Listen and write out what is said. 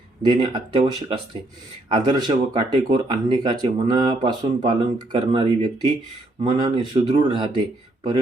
देणे अत्यावश्यक असते. आदर्श व काटेकोर आह्निकाचे मनापासून पालन करणारी व्यक्ती मनाने सुदृढ राहते.